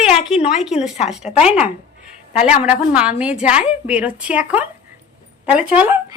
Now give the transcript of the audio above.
একই নয় কিন্তু সাজটা, তাই না? তাহলে আমরা এখন মা মেয়ে যাই, বেরোচ্ছি এখন, তাহলে চলো।